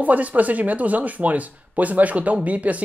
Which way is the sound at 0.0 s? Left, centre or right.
Right.